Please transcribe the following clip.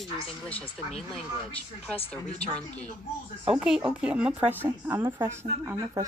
Use English as the main language. Press the return key. Okay, I'm a pressing. I'm a pressing. I'm a pressing.